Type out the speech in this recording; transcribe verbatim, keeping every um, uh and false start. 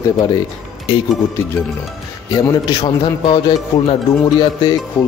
হতে পারে এই কুকুরটির জন্য। এমন একটি সন্ধান পাওয়া যায় খুলনা ডুমুরিয়াতে।